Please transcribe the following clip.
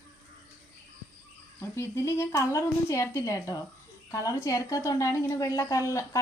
അപ്പോൾ ഇതിൽ ഞാൻ കളറൊന്നും ചേർത്തില്ല കേട്ടോ. കളർ ചേർക്കാത്തതുകൊണ്ടാണ് ഇങ്ങനെ വെള്ള.